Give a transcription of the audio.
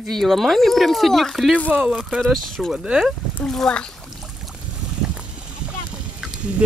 Вила, маме прям сегодня клевала хорошо, да? Да.